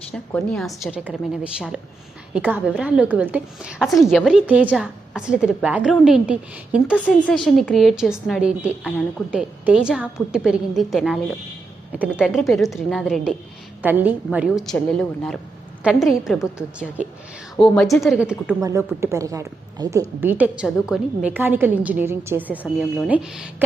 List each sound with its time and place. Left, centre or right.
0.1 s a woman's voice: centre